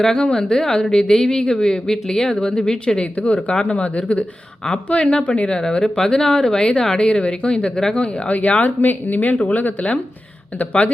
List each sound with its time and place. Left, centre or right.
0.0 s speech: centre
5.5 s speech: centre
7.9 s speech: left
8.8 s speech: left